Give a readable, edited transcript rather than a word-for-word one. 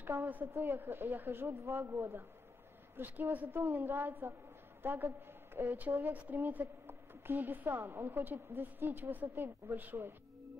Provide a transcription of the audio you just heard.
Прыжкам в высоту я хожу 2 года. Прыжки в высоту мне нравятся, так как человек стремится к небесам, он хочет достичь высоты большой.